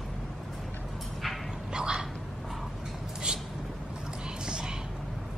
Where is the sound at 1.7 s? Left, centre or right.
Right.